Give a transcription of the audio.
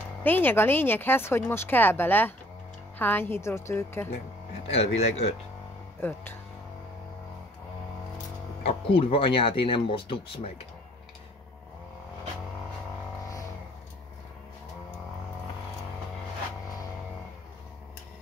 Lényeg a lényeghez, hogy most kell bele hány hidrotőke? Nem, hát elvileg 5. 5. A kurva anyád, én nem mozdulsz meg.